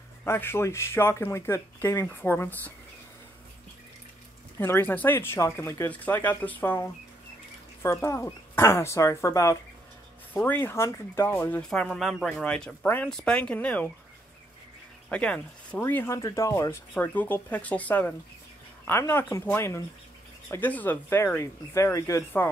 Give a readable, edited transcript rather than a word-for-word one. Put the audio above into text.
Actually, shockingly good gaming performance. And the reason I say it's shockingly good is because I got this phone for about, sorry, for about $300 if I'm remembering right. Brand spanking new. Again, $300 for a Google Pixel 7. I'm not complaining. Like, this is a very, very good phone.